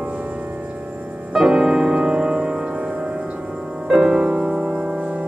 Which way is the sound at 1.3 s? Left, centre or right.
Centre.